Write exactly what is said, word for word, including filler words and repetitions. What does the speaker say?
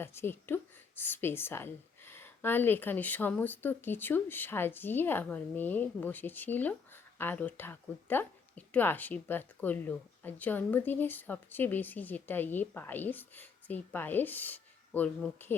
কাছে একটু স্পেশাল। আর এখানে সমস্ত কিছু সাজিয়ে আমার মেয়ে বসেছিল, আর ও ঠাকুরদা একটু আশীর্বাদ করলো। আর জন্মদিনের সবচেয়ে বেশি যেটা ইয়ে পায়েস, সেই পায়েস ওর মুখে।